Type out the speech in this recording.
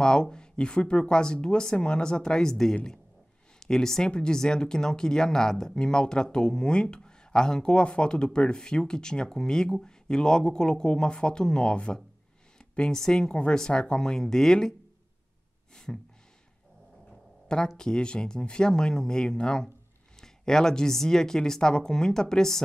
Mal e fui por quase 2 semanas atrás dele. Ele sempre dizendo que não queria nada, me maltratou muito, arrancou a foto do perfil que tinha comigo e logo colocou uma foto nova. Pensei em conversar com a mãe dele. Pra quê, gente? Não enfia a mãe no meio, não. Ela dizia que ele estava com muita pressão.